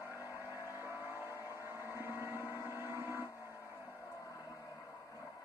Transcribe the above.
(no speech)